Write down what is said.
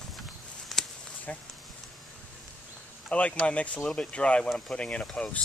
Okay. I like my mix a little bit dry when I'm putting in a post.